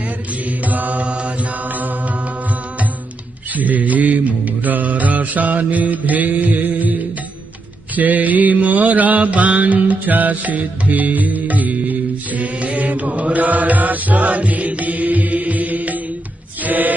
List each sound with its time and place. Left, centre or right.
0.5 s mantra: right
1.0 s mantra: right
3.5 s mantra: right
16.6 s music: right